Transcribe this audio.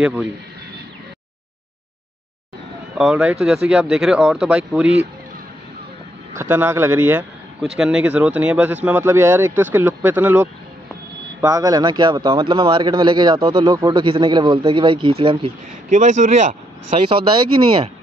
है पूरी। All right, तो जैसे कि आप देख रहे हो, और तो बाइक पूरी ख़तरनाक लग रही है, कुछ करने की ज़रूरत नहीं है। बस इसमें मतलब यार एक तो इसके लुक पे इतने लोग पागल है ना, क्या बताऊँ। मतलब मैं मार्केट में लेके जाता हूँ तो लोग फ़ोटो खींचने के लिए बोलते हैं कि भाई खींच ले, हम खींच। क्यों भाई सूर्या, सही सौदा है कि नहीं है?